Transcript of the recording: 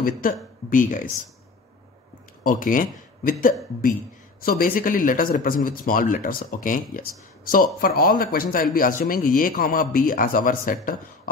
With B, guys. Okay, with B. So basically let us represent with small letters. Okay, yes. So for all the questions, I will be assuming A comma B as our set.